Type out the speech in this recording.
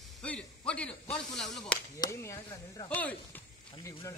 போயிடு, போட்டிடு, போனஸ் உள்ள உள்ள போ. எய்ம் எனக்குடா, நில்றா. ஓய். தம்பி உள்ள.